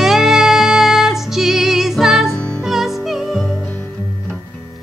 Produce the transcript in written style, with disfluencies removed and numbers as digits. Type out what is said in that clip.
Yes, Jesus loves me.